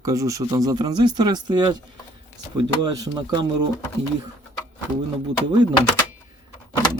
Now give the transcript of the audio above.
Кажу, що там за транзистори стоять. Сподіваюсь, що на камеру їх повинно бути видно. Ну,